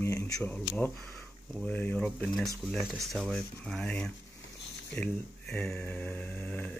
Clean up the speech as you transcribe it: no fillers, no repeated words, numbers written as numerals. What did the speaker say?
إن شاء الله، ويا رب الناس كلها تستوعب معايا.